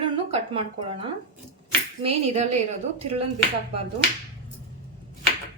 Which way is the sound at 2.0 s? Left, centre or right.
Centre.